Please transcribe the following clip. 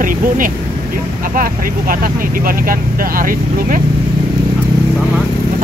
1000 nih, 1000 ke atas nih dibandingkan hari sebelumnya? Sama.